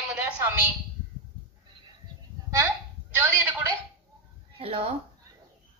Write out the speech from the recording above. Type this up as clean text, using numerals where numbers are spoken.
சாமி. ஜோதியிட்ட கூட. ஹலோ.